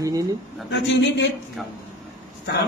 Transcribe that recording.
นิด นาทีนิด ครับ ๆ3